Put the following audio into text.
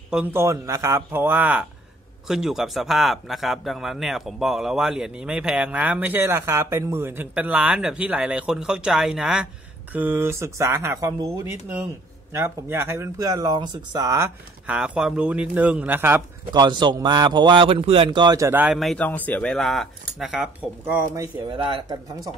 ต้นๆนะครับ เพราะว่า ขึ้นอยู่กับสภาพนะครับ ดังนั้นเนี่ยผมบอกแล้วว่าเหรียญนี้ไม่แพงนะ ไม่ใช่ราคาเป็นหมื่นถึงเป็นล้านแบบที่หลายๆคนเข้าใจนะ คือศึกษาหาความรู้นิดนึงนะครับผมอยากให้เพื่อนๆลองศึกษาหาความรู้นิดนึงนะครับ ก่อนส่งมาเพราะว่าเพื่อนๆก็จะได้ไม่ต้องเสียเวลานะครับ ผมก็ไม่เสียเวลากันทั้งสอง